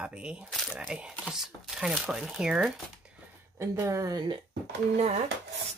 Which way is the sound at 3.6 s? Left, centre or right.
Right.